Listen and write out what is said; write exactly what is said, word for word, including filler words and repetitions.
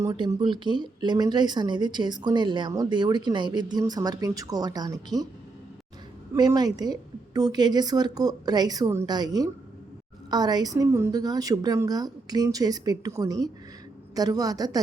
మేము టెంపుల్కి lemon rice అనేది చేసుకొని వెళ్ళాము దేవుడికి నైవేద్యం సమర్పించుకోవటానికి. మేమైతే టూ కేజెస్ వరకు రైస్ ఉంటాయి. ఆ రైస్ని ముందుగా శుభ్రంగా క్లీన్ చేసి పెట్టుకొని తరువాత.